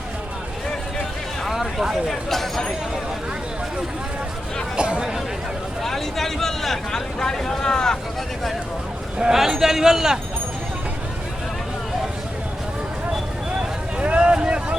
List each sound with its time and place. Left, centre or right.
1.5 s a sound: centre
2.0 s speech: centre
4.8 s chatter: right
5.8 s speech: centre
9.3 s speech: centre
14.0 s boat: right